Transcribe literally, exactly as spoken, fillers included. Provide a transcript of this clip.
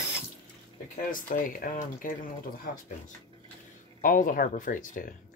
Because they um, gave them all to the hospitals. All the Harbor Freights did.